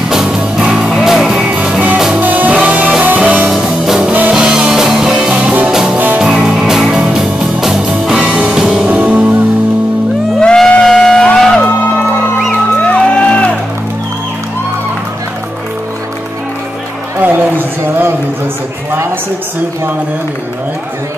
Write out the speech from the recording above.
All right, ladies and gentlemen, that was just a classic Sue Blind ending, right?